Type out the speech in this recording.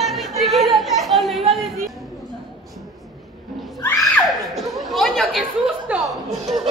Es que os lo iba a decir. ¡Coño, qué susto!